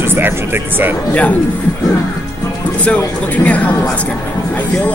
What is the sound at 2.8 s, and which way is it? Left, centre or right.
Speech, centre.